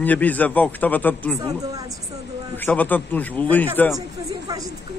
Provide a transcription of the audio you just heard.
Minha bisavó gostava tanto de uns bolinhos. Gostava tanto de uns bolinhos da. Que faziam para a gente comer.